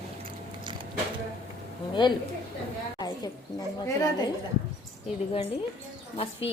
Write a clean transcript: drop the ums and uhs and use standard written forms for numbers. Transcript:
వెళ్ళు. హాయ్ చెప్తున్నాను మా చెల్లి. ఇదిగోండి మా.